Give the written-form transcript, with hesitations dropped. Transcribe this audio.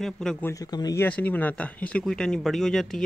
पूरा गोल चक्कर बना, ये ऐसे नहीं बनाता, इसकी कोई टहनी बड़ी हो जाती है।